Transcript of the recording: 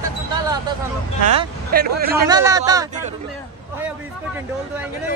हैं? चूना लाता। ओए अभी इसको चंडोल दवाएंगे ना।